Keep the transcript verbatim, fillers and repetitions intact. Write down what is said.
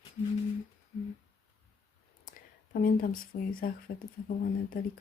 Mm. Pamiętam swój zachwyt wywołany delikatnym.